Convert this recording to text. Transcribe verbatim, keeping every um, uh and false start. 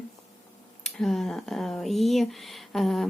І